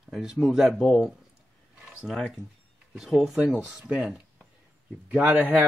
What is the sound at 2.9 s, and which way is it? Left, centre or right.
Speech, centre.